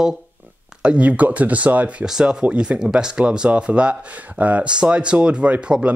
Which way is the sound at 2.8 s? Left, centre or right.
Centre.